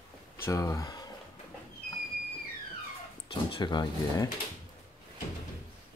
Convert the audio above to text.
자, 전체가 이게.